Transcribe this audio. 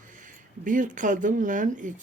Bir kadınla iki.